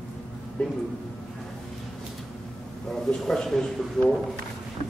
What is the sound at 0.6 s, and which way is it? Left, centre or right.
Speech, left.